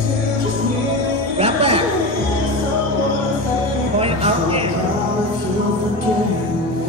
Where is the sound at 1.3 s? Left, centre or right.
Centre.